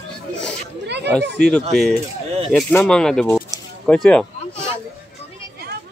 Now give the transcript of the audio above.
80 रुपये। इतना महंगा देबो कैसे?